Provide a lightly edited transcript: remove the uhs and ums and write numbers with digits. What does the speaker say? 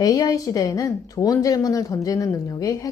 AI 시대에는 좋은 질문을 던지는 능력이